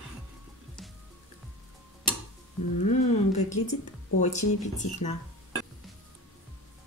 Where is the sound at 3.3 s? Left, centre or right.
Centre.